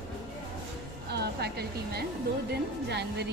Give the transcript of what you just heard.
Faculty में 2 दिन जनवरी।